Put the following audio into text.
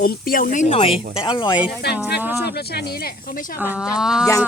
อมเปรี้ยวนิดหน่อย แต่อร่อย ต่างชาติเขาชอบรสชาตินี้แหละเขาไม่ชอบหวานจัด อย่าง